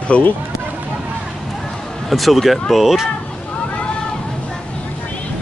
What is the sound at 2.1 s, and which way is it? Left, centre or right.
Speech, centre.